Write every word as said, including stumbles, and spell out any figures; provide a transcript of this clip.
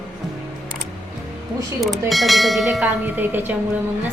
उशीर होतोय कधी कधी, लय काम येतंय, त्याच्यामुळं मग.